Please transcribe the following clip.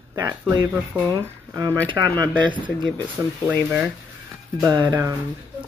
That flavorful. I tried my best to give it some flavor, but.